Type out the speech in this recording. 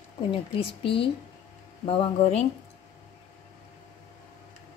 கொஞ்சம் crispy bawang goreng.